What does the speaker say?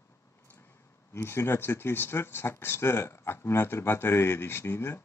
Insulyatsiya tester 8 ta akkumulyator batareyada ishlaydi.